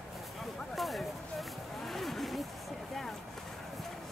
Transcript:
My coat. I need to sit down.